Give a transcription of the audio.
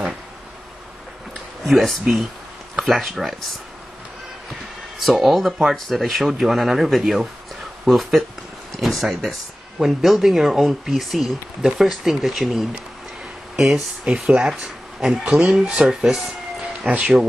USB flash drives. So all the parts that I showed you on another video will fit inside this. When building your own PC, the first thing that you need is a flat and clean surface as your